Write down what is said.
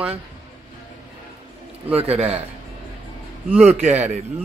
Look at that. Look at it.